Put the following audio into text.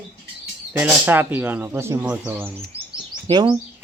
પેલા ચા પીવાનો, પછી મોં ધોવાનું, એવું.